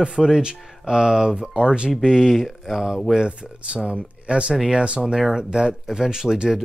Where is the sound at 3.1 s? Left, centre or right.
Right.